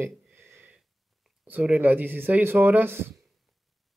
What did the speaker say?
Sobre las 16 horas.